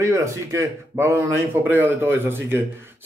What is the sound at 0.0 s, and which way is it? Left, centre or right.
Speech, right.